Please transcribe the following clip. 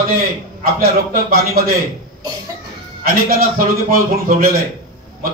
आपल्या रोखटोक बाणीमध्ये अनेकांना सलोगी पळून सोडलेलं आहे. मग.